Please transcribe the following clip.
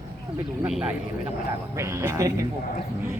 ไม่รู้นั่งได้ยังไม่นั่งไม่ได้วะ อาหารมี